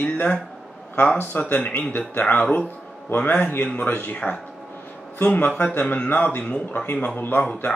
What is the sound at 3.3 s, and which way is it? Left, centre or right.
Speech, left.